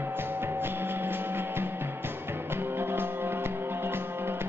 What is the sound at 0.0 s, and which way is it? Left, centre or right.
Music, right.